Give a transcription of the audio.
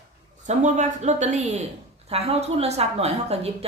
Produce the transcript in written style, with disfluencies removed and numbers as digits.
สมมุติว่าลอตเตอรี่ถ้าเฮาทุนทรัพย์หน่อยเฮาก็หยิบ